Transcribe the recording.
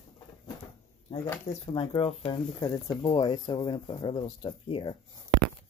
I got this for my girlfriend because it's a boy, so we're going to put her little stuff here.